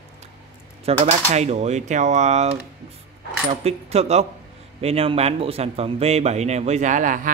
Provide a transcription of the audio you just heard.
Cho các bác thay đổi theo kích thước ốc. Bên em bán bộ sản phẩm V7 này với giá là.